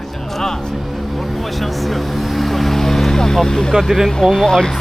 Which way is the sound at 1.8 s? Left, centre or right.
Centre.